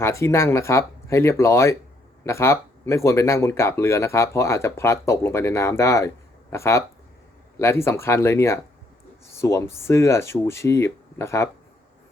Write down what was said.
หาที่นั่งนะครับให้เรียบร้อยนะครับ ไม่ควรไปนั่งบนกาบเรือนะครับ เพราะอาจจะพลัดตกลงไปในน้ำได้นะครับ และที่สำคัญเลยเนี่ย สวมเสื้อชูชีพนะครับ